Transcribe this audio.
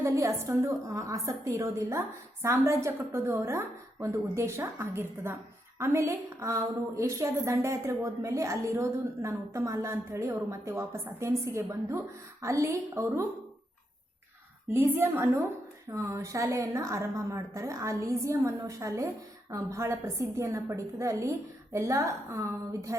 ಅಷ್ಟೊಂದು ಆಸಕ್ತಿ ಇರೋದಿಲ್ಲ. ಸಾಮ್ರಾಜ್ಯ ಕಟ್ಟೋದು ಅವರ ಒಂದು ಉದ್ದೇಶ ಆಗಿರ್ತದೆ. ಆಮೇಲೆ ಅವರು ಏಷ್ಯಾದ ದಂಡಯಾತ್ರೆಗೆ ಹೋದ್ಮೇಲೆ ಅಲ್ಲಿರೋದು ನಾನು ಉತ್ತಮ ಅಲ್ಲ ಅಂಥೇಳಿ ಅವರು ಮತ್ತೆ ವಾಪಸ್ ಅಥೆನ್ಸಿಗೆ ಬಂದು ಅಲ್ಲಿ ಅವರು ಲೀಸಿಯಂ ಅನ್ನೋ ಶಾಲೆಯನ್ನು ಆರಂಭ ಮಾಡ್ತಾರೆ. ಆ ಲೀಸಿಯಂ ಅನ್ನೋ ಶಾಲೆ ಬಹಳ ಪ್ರಸಿದ್ಧಿಯನ್ನು ಪಡೀತದೆ. ಅಲ್ಲಿ ಎಲ್ಲ ವಿದ್ಯಾರ್ಥಿ.